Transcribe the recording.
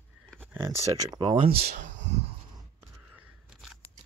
And Cedric Mullins.